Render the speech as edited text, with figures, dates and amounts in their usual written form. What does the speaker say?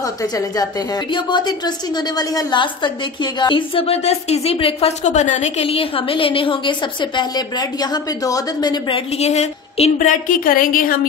होते चले जाते हैं। वीडियो बहुत इंटरेस्टिंग होने वाली है, लास्ट तक देखिएगा। इस जबरदस्त इजी ब्रेकफास्ट को बनाने के लिए हमें लेने होंगे सबसे पहले ब्रेड। यहाँ पे 2 अदद मैंने ब्रेड लिए हैं। इन ब्रेड की करेंगे हम।